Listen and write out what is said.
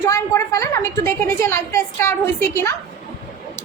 Join করে ফেলেন। আমি একটু দেখে নিচ্ছি লাইভটা স্টার্ট হয়েছে কিনা।